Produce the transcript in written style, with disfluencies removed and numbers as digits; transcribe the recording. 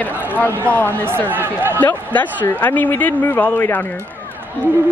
Get the ball on this side of the field. Nope, that's true. I mean, we did move all the way down here.